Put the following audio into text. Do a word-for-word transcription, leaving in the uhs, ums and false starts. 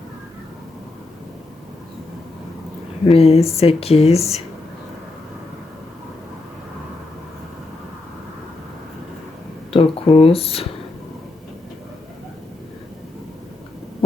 Ve sekiz, dokuz.